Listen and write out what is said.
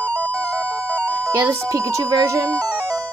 Yeah, this is Pikachu version.